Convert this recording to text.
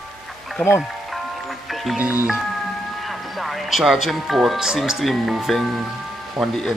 Come on. The charging port seems to be moving on the